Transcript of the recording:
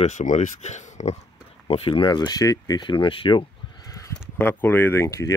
Să mă risc. Mă filmează și ei, îi filmez și eu. Acolo e de închiriat.